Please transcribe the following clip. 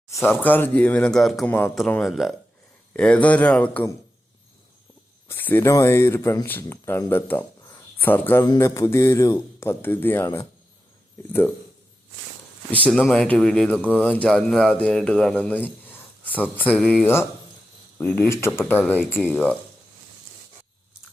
സർക്കാർ ജീവനക്കാർക്ക് മാത്രമല്ല, ഏതൊരാൾക്കും സ്ഥിരമായി ഒരു പെൻഷൻ കണ്ടെത്താം. സർക്കാരിന്റെ പുതിയൊരു പദ്ധതിയാണ് ഇത്. വിശദമായിട്ട് വീഡിയോ നോക്കുക. ചാനൽ ആദ്യമായിട്ട് കാണുന്ന സബ്സ്ക്രൈബ് ചെയ്യുക, വീഡിയോ ഇഷ്ടപ്പെട്ടാൽ ലൈക്ക് ചെയ്യുക.